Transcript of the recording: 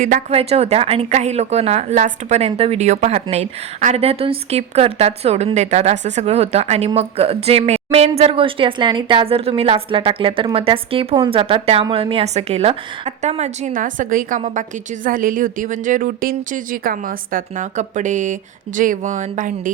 दाखवायच्या होत्या. आणि काही लोक ना लास्टपर्यंत व्हिडिओ पाहत नाहीत, अर्ध्यातून स्किप करतात, सोडून देतात, असं सगळं होतं. आणि मग जे मेन मेन जर गोष्टी असल्या आणि त्या जर तुम्ही लास्टला टाकल्या तर मग त्या स्किप होऊन जातात, त्यामुळे मी असं केलं. आत्ता माझी ना सगळी कामं बाकीची झालेली होती, म्हणजे रुटीनची जी कामं असतात ना, कपडे, जेवण, भांडी.